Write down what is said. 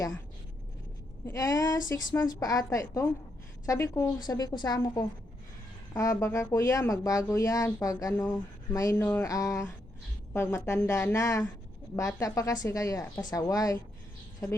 Eh, 6 months pa ata ito. Sabi ko sa amo ko, baka kuya magbago yan pag ano, minor, pag matanda na. Bata pa kasi kaya pasaway. Sabi